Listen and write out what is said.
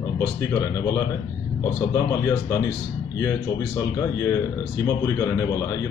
बस्ती का रहने वाला है और सद्दाम अलियास दानिश ये 24 साल का, ये सीमापुरी का रहने वाला है। ये।